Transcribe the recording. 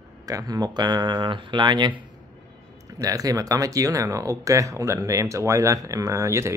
Một like nha, để khi mà có máy chiếu nào nó ok ổn định thì em sẽ quay lên em giới thiệu.